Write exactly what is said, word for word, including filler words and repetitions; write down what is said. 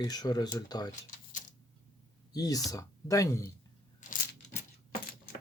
І що в результаті? Іса. Да ні.